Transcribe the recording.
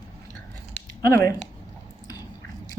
Anyway.